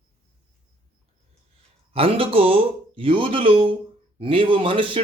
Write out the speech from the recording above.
అందుకు యూదులు, నీవు మనుష్యుడు.